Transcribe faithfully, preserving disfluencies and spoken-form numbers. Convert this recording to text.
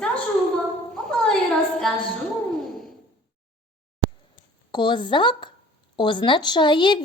Розкажу вам, ой, розкажу. Козак означає.